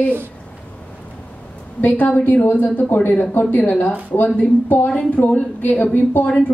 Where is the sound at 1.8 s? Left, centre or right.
Left.